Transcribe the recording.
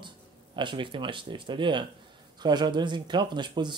Deixa eu ver que tem mais texto ali. Os jogadores em campo nas posições.